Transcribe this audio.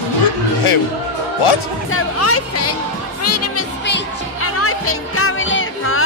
Hey, what? So I think freedom of speech, and I think Gary Lineker.